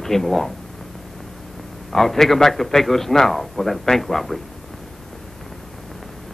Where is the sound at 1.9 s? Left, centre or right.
Centre.